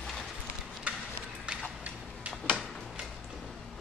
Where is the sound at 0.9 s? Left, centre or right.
Right.